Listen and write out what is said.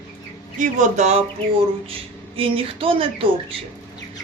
І вода поруч, і ніхто не топче.